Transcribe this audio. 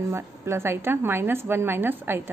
Plus iota minus 1 minus iota.